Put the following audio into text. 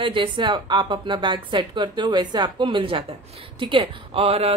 जैसे आप अपना बैग सेट करते हो वैसे आपको मिल जाता है, ठीक है। और